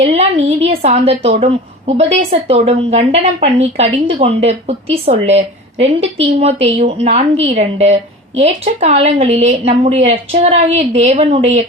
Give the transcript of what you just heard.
எல்லா நீடிய சாந்தத்தோடும் உபதேசத்தோடும் கண்டனம் பண்ணி கடிந்து கொண்டு புத்தி சொல்லு. 2 தீமோத்தேயு 4:2. ஏற்ற காலங்களிலே நம்முடைய இரட்சகராகிய தேவனுடைய